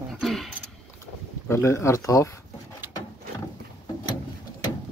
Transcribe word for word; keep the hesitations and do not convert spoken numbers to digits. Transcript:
Belê Ertaf.